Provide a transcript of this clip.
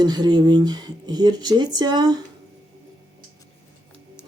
Гривень. Гірчиця.